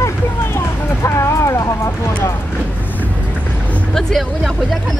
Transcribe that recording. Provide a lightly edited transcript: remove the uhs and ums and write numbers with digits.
那个太二了，好吗？说的。而且我跟你讲，回家看。